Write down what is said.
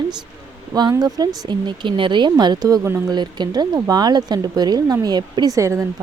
வாங்க ஃப்ரெண்ட்ஸ், இன்றைக்கி நிறைய மருத்துவ குணங்கள் இருக்கின்ற இந்த வாழைத்தண்டு பொரியல் நம்ம எப்படி செய்கிறதுன்னு.